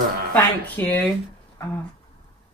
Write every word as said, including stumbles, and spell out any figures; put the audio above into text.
Thank you. Oh.